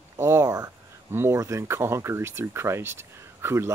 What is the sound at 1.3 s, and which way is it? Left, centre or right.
Speech, right.